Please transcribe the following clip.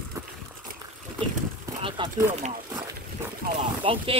Alkaa työmaalta alas. Onko se